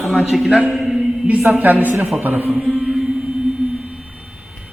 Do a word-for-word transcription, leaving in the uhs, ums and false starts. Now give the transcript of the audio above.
Tarafından çekilen bizzat kendisinin fotoğrafı.